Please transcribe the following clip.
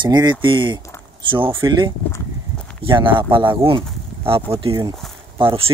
Ασυνείδητοι ζωόφιλοι, για να απαλλαγούν από την παρουσία.